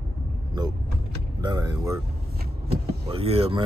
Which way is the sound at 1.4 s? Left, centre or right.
Centre.